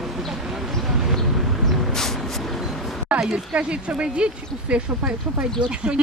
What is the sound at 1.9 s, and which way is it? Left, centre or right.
Vehicle, centre.